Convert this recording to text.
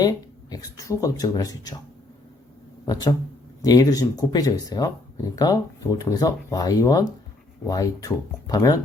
x2 거듭제곱을 할 수 있죠. 맞죠? 얘네들이 지금 곱해져 있어요. 그러니까 이걸 통해서 y1, y2 곱하면.